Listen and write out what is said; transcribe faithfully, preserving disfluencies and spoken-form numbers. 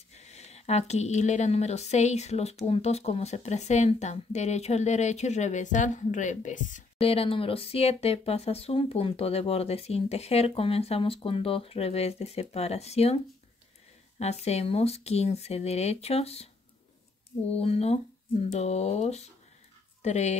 Aquí, hilera número seis, los puntos como se presentan, derecho al derecho y revés al revés. Hilera número siete, pasas un punto de borde sin tejer, comenzamos con dos revés de separación, hacemos quince derechos, uno, dos, tres.